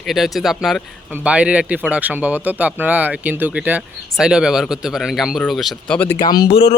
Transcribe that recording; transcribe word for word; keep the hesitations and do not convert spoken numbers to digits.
এটা হচ্ছে যে আপনার বাইরের একটি প্রোডাক্ট সম্ভবত, তো আপনারা কিন্তু এটা চাইলেও ব্যবহার করতে পারেন গাম্বুরো রোগের সাথে। তবে গাম্বুরো।